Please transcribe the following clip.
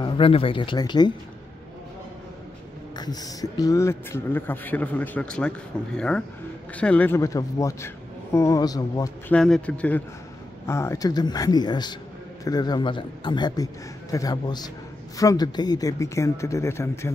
Renovated lately. You can see a little, look how beautiful it looks like from here. You can see a little bit of what was and what planned to do. It took them many years to do them, but I'm happy that I was from the day they began to do that until